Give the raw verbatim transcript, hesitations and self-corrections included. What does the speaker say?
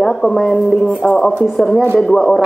Ya, commanding uh, officernya ada dua orang.